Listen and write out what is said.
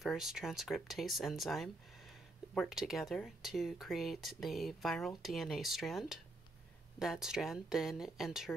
Reverse transcriptase enzyme work together to create the viral DNA strand. That strand then enters